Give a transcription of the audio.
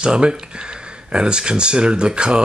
Stomach, and it's considered the cause.